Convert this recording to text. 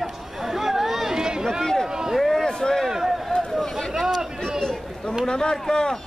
Que no gire. Eso es. Toma una marca.